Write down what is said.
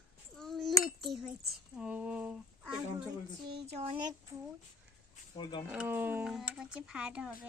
লুচি হয়েছে। ও। আর হচ্ছে যে অনেক ফুল। ও। হচ্ছে ভাত হবে।